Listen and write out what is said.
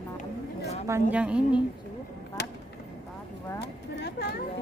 Sepanjang ini.